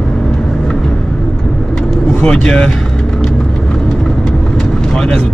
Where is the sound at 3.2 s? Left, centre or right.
Centre.